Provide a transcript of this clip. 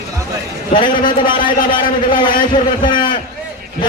गाडी क्रमांक 12 आहे का? 12 मीटरला वायेश्वर प्रसन्न.